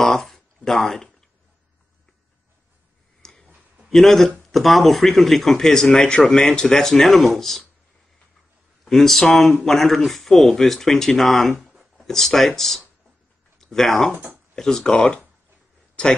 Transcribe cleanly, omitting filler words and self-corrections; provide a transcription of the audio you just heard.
Life died. You know that the Bible frequently compares the nature of man to that in animals. And in Psalm 104, verse 29, it states, "Thou, that is God,